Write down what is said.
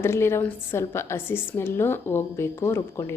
ಅದರಲ್ಲಿರೋ ಒಂದು ಸ್ವಲ್ಪ ಹಸಿ ಸ್ಮೆಲ್ಲು ಹೋಗಬೇಕು ರುಬ್ಕೊಂಡಿರೋ.